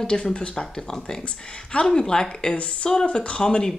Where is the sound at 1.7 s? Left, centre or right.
Left.